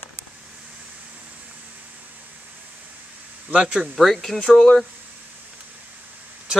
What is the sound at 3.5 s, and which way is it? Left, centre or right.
Speech, centre.